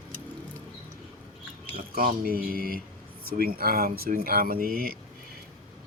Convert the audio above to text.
แล้วก็มี swing arm swing arm อันนี้